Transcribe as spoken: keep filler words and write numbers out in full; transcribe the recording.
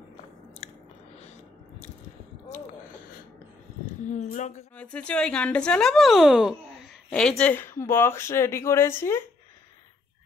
এসেছে, ওই গানটা চালাবো। এই যে বক্স রেডি করেছি।